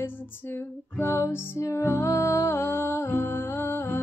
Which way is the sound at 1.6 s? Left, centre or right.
Left.